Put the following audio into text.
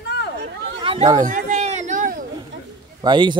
Dale. Ahí.